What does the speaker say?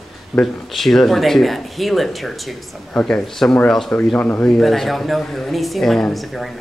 But she lived Where they met. He lived here too somewhere. Okay, somewhere else, but you don't know who he is. But I don't know who, and he seemed like he was a very nice.